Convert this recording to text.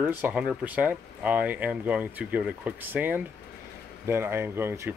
100%. I am going to give it a quick sand. Then I am going to